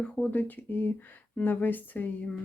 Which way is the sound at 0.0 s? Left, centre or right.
Left.